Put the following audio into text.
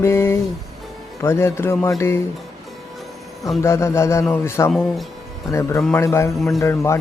પદયાત્રીઓ માટે અમદાવાદના દાદાનો વિસામો અને બ્રહ્માણી બાળક મંડળ.